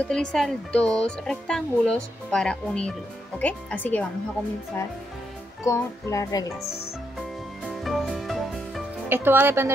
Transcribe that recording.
Utilizar dos rectángulos para unirlo, ¿ok? Así que vamos a comenzar con las reglas. Esto va a depender.